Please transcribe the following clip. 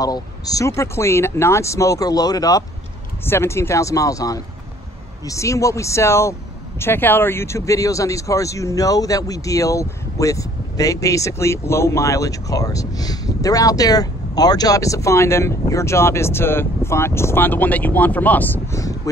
Super clean, non-smoker, loaded up, 17,000 miles on it. You've seen what we sell. Check out our YouTube videos on these cars. You know that we deal with basically low mileage cars. They're out there. Our job is to find them. Your job is to just find the one that you want from us.